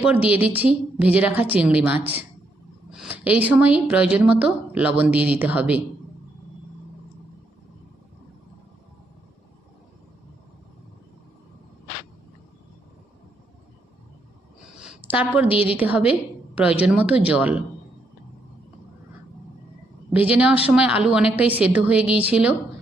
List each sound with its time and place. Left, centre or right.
0.0 s a woman's voice: centre
2.9 s a sound: centre
3.8 s a woman's voice: centre
14.8 s a sound: centre
15.4 s a woman's voice: centre
15.8 s a woman's voice: centre
20.3 s a woman's voice: centre